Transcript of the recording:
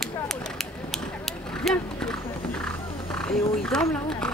Viens. Et oh, ils dorment là-haut.